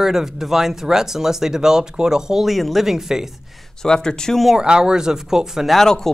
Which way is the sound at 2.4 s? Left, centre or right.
Centre.